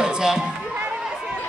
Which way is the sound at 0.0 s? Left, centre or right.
Centre.